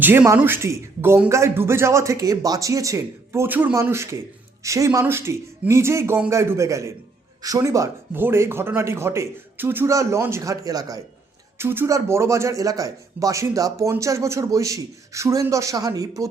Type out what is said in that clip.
যে মানুষটি গঙ্গায় ডুবে যাওয়া থেকে বাঁচিয়েছেন প্রচুর মানুষকে, সেই মানুষটি নিজেই গঙ্গায় ডুবে গেলেন। শনিবার ভোরে ঘটনাটি ঘটে চুঁচুড়া লঞ্চঘাট এলাকায়। চুঁচুড়ার বড়বাজার এলাকায় বাসিন্দা 50 বছর বয়সী সুরেন্দর সাহানি।